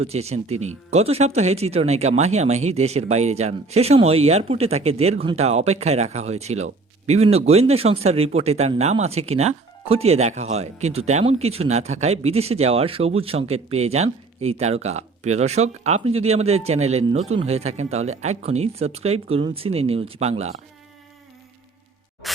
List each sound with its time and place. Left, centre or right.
0.0 s speech: right